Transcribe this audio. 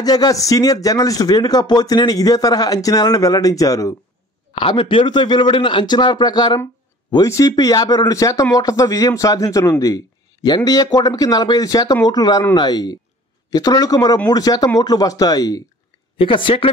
తాజాగా senior journalist Renuka Pothineni ఇదే తరహా అంచనాలను వెల్లడించారు. ఆమె పేరుతో వెలువడిన అంచనాల ప్రకారం వైసీపీ 52% ఓట్లతో విజయం సాధించనుంది. ఎన్డీఏ కూటమికి 45% ఓట్లు రానున్నాయి. ఇతరులకు మరో 3% ఓట్లు వస్తాయి. ఇక సీట్ల